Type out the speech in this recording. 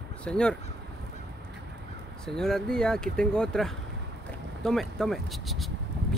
Señor. Señor ardilla, aquí tengo otra. Tome, tome.